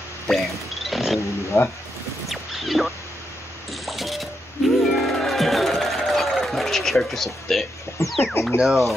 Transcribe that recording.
Damn. Sa ulo ha. Your character's so thick. I know.